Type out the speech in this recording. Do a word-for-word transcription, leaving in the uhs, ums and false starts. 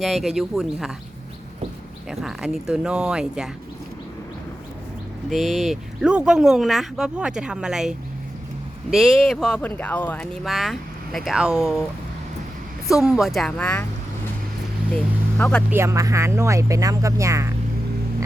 ใหญ่ก็อยู่พุ่นค่ะ เนี่ยค่ะ อันนี้ตัวน้อยจ้ะ เดลูกก็งงนะ ว่าพ่อจะทำอะไร เดพ่อเพิ่นก็เอาอันนี้มา แล้วก็เอา ซุ่มบ่จ้ะมา เดเขาก็เตรียมอาหารหน่อยไปนำกับหญ้า